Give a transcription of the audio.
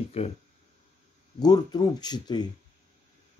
Гурт трубчатый.